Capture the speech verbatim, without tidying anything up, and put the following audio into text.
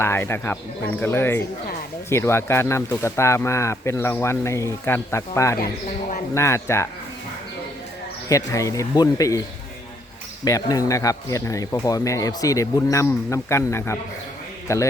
ายนะครับเพิ่นก็เลย คิดว่าการนำตุ๊กตามาเป็นรางวัลในการตักปลาเนี่ย น่าจะ เฮ็ดให้ได้บุญไปอีก แบบหนึ่งนะครับเฮ็ดให้พ่อพ่อแม่ FC ได้บุญนำนำกันนะครับ ก็เลย